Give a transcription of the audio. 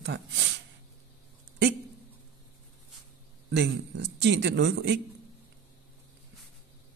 Tại x đỉnh giá trị tuyệt đối của x.